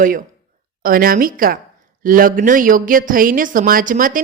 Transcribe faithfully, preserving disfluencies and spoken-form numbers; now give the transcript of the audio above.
ગયો. અનામિકા લગ્ન યોગ્ય થઈને સમાજમાં.